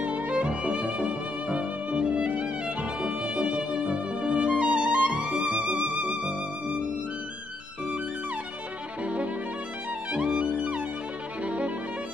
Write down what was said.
(no speech)